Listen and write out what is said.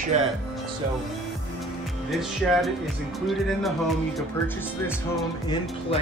Shed. So this shed is included in the home. You can purchase this home in place.